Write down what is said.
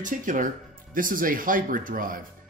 In particular, this is a hybrid drive.